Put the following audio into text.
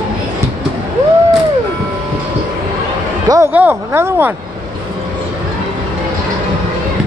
Woo! Go, go, another one.